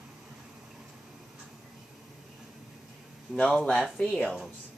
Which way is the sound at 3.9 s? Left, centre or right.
Centre.